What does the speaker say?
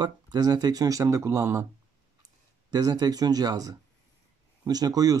Bak, dezenfeksiyon işleminde kullanılan dezenfeksiyon cihazı. Bunun içine koyuyorsun.